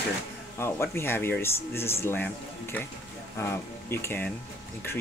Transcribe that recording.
What we have here is this is the lamp. Okay, you can increase.